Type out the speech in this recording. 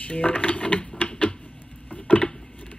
Shoot.